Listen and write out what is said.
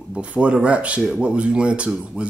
Before the rap shit, what was you into? Was